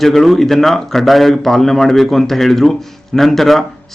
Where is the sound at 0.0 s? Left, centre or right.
Centre.